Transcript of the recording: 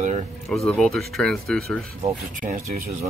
Those are the voltage transducers. Voltage transducers.